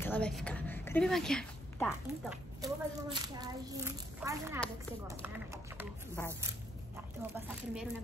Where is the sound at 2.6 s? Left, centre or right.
Centre.